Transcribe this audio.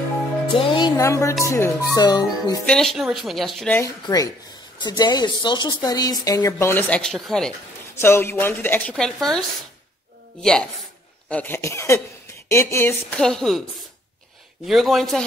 Day number 2. So we finished enrichment yesterday. Great. Today is social studies and your bonus extra credit. So you want to do the extra credit first? Yes. Okay. It is Kahoots. You're going to